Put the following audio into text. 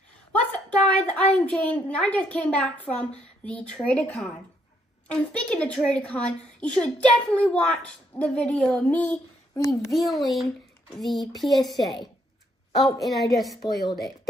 What's up, guys? I'm James, and I just came back from the TraderCon. And speaking of TraderCon, you should definitely watch the video of me revealing the PSA. Oh, and I just spoiled it.